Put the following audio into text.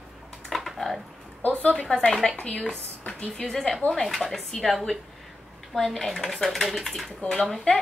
Also, because I like to use diffusers at home, I bought the cedarwood one and also the wick stick to go along with that.